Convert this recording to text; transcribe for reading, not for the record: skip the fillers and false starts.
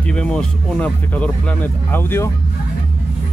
Aquí vemos un amplificador Planet Audio.